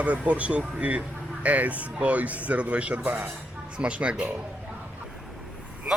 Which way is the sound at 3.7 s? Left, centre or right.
Right.